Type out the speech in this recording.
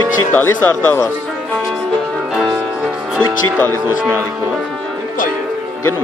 Չի տալիս Արտավազդ։ Ցույց չի տալիս ոչ մի ալիքով, հա։ Գնում։